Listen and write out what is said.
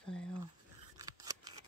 있어요.